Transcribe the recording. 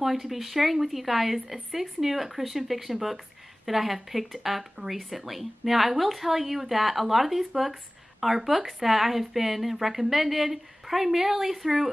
Going to be sharing with you guys 6 new Christian fiction books that I have picked up recently. Now, I will tell you that a lot of these books are books that I have been recommended primarily through